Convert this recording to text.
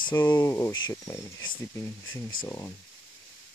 So, oh shit, my sleeping thing's on.